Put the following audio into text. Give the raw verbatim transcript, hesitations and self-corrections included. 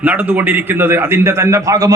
നടന്നുകൊണ്ടിരിക്കുന്നത്. അതിന്റെ തന്നെ ഭാഗമായി.